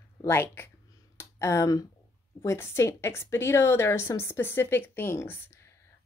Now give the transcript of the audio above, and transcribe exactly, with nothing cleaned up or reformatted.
Like um, with Saint Expedito, there are some specific things.